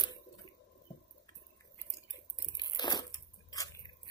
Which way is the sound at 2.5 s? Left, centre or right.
Centre.